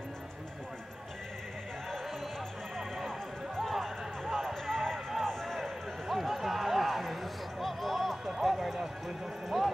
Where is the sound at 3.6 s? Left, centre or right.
Centre.